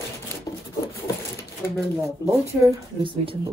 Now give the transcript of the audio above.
Love Loacher, Louis Vuitton.